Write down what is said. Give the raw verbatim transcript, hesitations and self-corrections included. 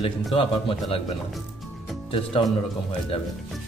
কিন্তু আবার মজা লাগবে না, টেস্টটা অন্যরকম হয়ে যাবে।